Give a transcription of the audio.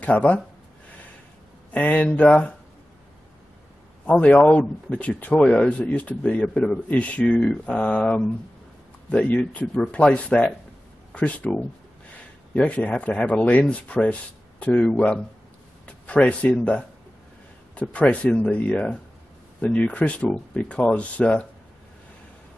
Cover. And on the old Mitutoyos, it used to be a bit of an issue that you to replace that crystal, you actually have to have a lens press to press in the new crystal, because